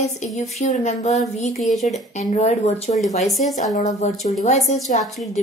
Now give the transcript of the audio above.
If you remember, we created Android virtual devices, a lot of virtual devices to actually